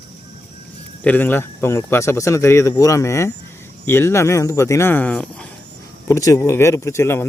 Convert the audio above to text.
தெரியுதுங்களா? இப்போ உங்களுக்கு பச பசன்னு தெரியுது பூராமே எல்லாமே வந்து பார்த்திங்கன்னா பிடிச்சி வேறு பிடிச்சி எல்லாம் வந்து.